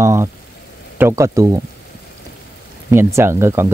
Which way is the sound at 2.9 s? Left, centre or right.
Centre.